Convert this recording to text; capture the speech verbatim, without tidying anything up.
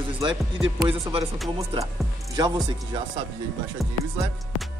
O slap e depois essa variação que eu vou mostrar. Já você que já sabia embaixadinha e o slap,